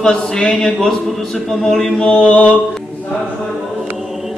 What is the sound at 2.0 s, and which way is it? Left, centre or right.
Mantra, left.